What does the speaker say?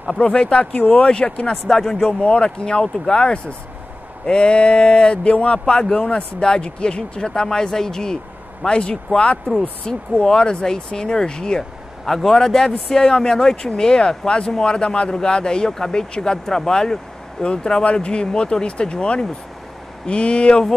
Aproveitar que hoje, aqui na cidade onde eu moro, aqui em Alto Garças, deu um apagão na cidade aqui. A gente já tá mais aí de mais de 4, 5 horas aí sem energia. Agora deve ser aí uma meia-noite e meia, quase uma hora da madrugada aí. Eu acabei de chegar do trabalho, eu trabalho de motorista de ônibus e eu vou